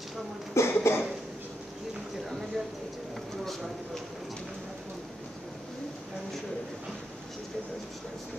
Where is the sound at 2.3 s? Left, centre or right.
Centre.